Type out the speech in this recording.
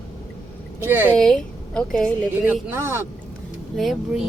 Check. Okay, libre. Ingat na. Libre.